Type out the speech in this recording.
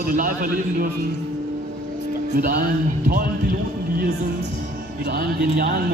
Live erleben dürfen. Mit allen tollen Piloten, die hier sind, mit allen genialen.